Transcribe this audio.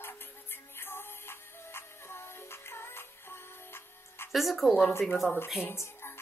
This is a cool little thing with all the paint.